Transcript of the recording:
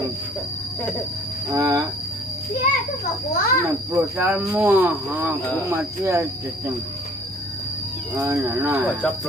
Neeg pluag sab muag ho kuv mas thiaj tseem.